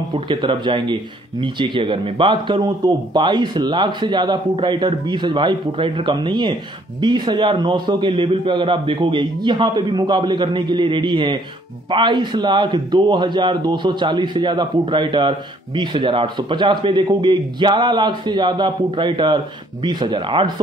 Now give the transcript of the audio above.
Put के तरफ जाएंगे। नीचे की अगर मैं बात करूं तो 22 लाख से ज्यादा पुट राइटर, 20 भाई पुट राइटर कम नहीं है, 20,900 के लेवल पे अगर आप देखोगे यहां पे भी मुकाबले करने के लिए रेडी है। 22,02,240 से ज्यादा पुट राइटर, 20,850 पे देखोगे 11 लाख से ज्यादा पुट राइटर, 20,800।